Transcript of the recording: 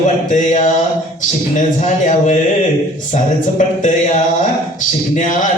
वाटतया, शिकणं झाल्यावर सारच पटतया, शिकण्या.